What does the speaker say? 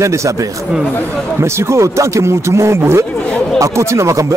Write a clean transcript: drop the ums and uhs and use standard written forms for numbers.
De sapeur. Mais sikoyo, tant que mutu moko boye akoti na makambo.